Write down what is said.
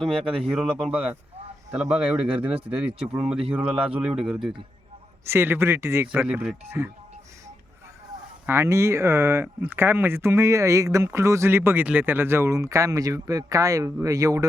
तुम्ही एखाद्या हिरोला पण बघा, त्याला बघा एवढी गर्दी नसते. तरी चिपळूणमध्ये हिरोला लाजूला एवढी गर्दी होती. सेलिब्रिटीज एक प्रकार. सेलिब्रिटी. आणि काय म्हणजे तुम्ही एकदम क्लोजली बघितलं त्याला जवळून, काय म्हणजे काय एवढं?